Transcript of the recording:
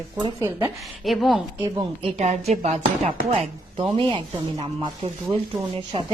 করে ফেলবেন। এবং এটার যে বাজেট আপু, একদমই একদমই নামমাত্র, ডুয়েল টোনের সাথে।